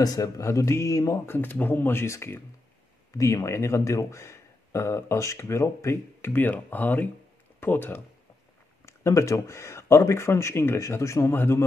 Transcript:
نسب، هادو ديما كنكتبوهم majuscule ديما، يعني غنديرو H كبيرة P كبيرة، هاري بوتر. Number 2، Arabic، French، English. هادو شنو هما؟ هادو.